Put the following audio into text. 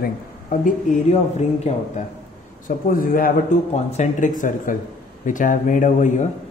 Ring. अब ये area of ring क्या होता है? Suppose you have a two concentric circle which I have made over here.